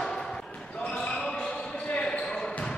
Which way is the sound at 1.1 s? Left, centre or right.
Centre.